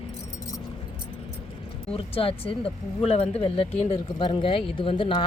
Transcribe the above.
உரிச்சாச்சு. இந்த பூவில் வந்து வெள்ளட்டின்னு இருக்கு பாருங்க. இது வந்து.